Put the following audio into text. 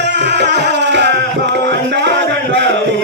అండాదండ.